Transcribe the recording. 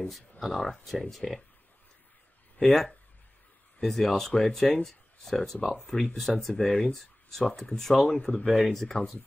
And RF change here. Here is the R squared change, so it's about 3% of variance. So after controlling for the variance accounted